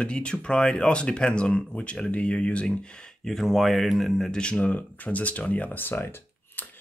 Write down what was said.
Too bright. It also depends on which LED you're using. You can wire in an additional transistor on the other side.